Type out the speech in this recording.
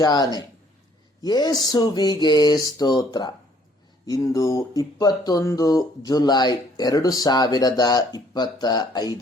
ಮುಂಜಾನೆ. ಯೇಸುವಿಗೆ ಸ್ತೋತ್ರ. ಇಂದು 21 ಜುಲೈ 2025.